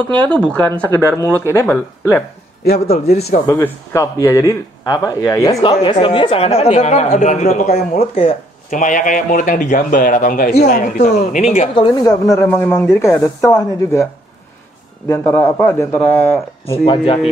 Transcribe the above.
Mulutnya itu bukan sekedar mulut kayak ini, apa? Lihat. Iya betul, jadi sculpt. Bagus, sculpt. Ya jadi apa? Ya sculpt, ya sculpt biasa kadang kan ada beberapa kayak mulut kayak cuma ya kayak mulut yang digambar atau enggak istilah yang betul. Ini enggak. Tapi kalau ini enggak benar, emang jadi kayak ada celahnya juga di antara apa? Di antara si wajah.